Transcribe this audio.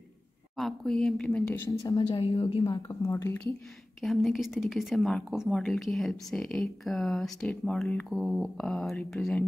आपको ये इम्प्लीमेंटेशन समझ आई होगी मार्कोव मॉडल की कि हमने किस तरीके से मार्कोव मॉडल की हेल्प से एक स्टेट मॉडल को रिप्रेजेंट।